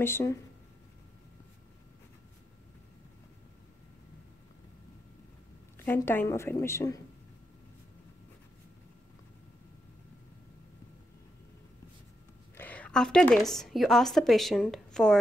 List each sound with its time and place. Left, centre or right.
0.0 s a woman's voice: centre
5.9 s a woman's voice: centre
12.5 s a woman's voice: centre